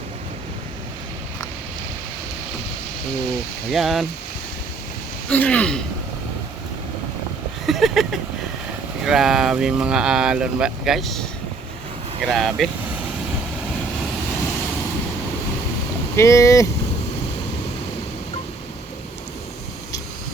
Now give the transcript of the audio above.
So, ayan. Grabe mga alon ba, guys. Grabe. Okay.